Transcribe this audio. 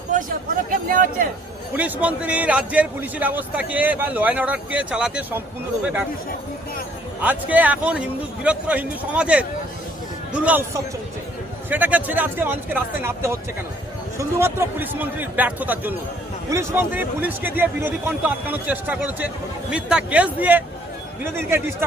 পদক্ষেপ নেওয়া হচ্ছে? পুলিশ মন্ত্রী রাজ্যের পুলিশি ব্যবস্থাকে বা ল অ্যান্ড অর্ডারকে চালাতে সম্পূর্ণরূপে ব্যর্থ। আজকে এখন বৃহত্তর হিন্দু সমাজের দুর্গা উৎসব চলছে, সেটাকে ছেড়ে আজকে মানুষকে রাস্তায় নামতে হচ্ছে কেন? শুধুমাত্র পুলিশ মন্ত্রীর ব্যর্থতার জন্য। পুলিশ মন্ত্রী পুলিশকে দিয়ে বিরোধী কণ্ঠ আটকানোর চেষ্টা করেছে, মিথ্যা কেস দিয়ে বিরোধীকে ডিস্টার্ব।